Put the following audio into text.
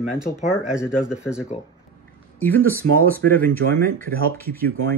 Mental part as it does the physical. Even the smallest bit of enjoyment could help keep you going.